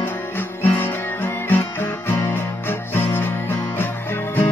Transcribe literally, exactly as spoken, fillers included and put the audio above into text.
(no speech)